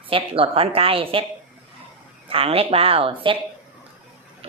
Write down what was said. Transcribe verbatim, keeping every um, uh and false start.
เซตโหลดค้อนไกลเซต ถังเล็กเบาเซต